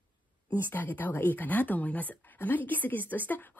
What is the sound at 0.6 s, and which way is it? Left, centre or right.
A woman's voice, left.